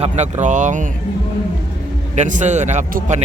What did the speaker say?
ครับนักร้อง แดนเซอร์นะครับทุกแผน